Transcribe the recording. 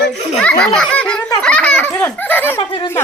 हे बघ, फिरून दाखव, फिरून, फिरून. आता फिरून दाखव.